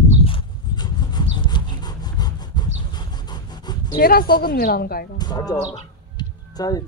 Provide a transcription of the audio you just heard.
계란 썩은 내라는 거 아이가? 맞아. 자.